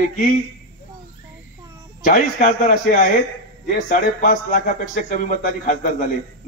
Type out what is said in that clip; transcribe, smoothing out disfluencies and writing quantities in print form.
की 40 खासदार असे आहेत जे 5.5 लाखापेक्षा कमी मतांनी खासदार झाले.